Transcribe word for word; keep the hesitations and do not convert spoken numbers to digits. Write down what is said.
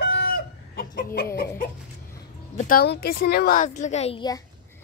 ये बताऊं किसने आवाज लगाई है?